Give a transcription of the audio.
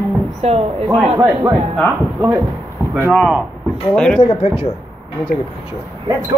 So it's not Go ahead, go ahead, go ahead. Huh? Go ahead. No. Well, let me take a picture. Let me take a picture. Let's go.